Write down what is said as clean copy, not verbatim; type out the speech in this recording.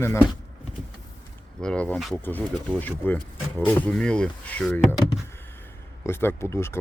Зараз вам покажу для того, щоб ви розуміли, що і як. Ось так подушка.